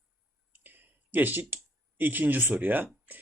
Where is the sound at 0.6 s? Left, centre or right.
Right.